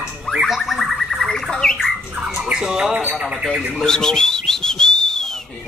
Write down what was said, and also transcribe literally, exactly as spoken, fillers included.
Hồi xưa á, bắt đầu là chơi dựng lương luôn.